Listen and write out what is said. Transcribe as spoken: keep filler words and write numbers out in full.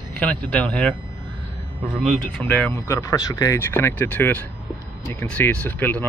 Connected down here. We've removed it from there and we've got a pressure gauge connected to it. You can see it's just building up.